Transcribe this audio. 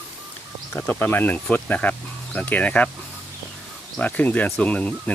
ก็ตกประมาณ 1 ฟุตนะครับ สังเกตนะครับ ว่าครึ่งเดือนสูง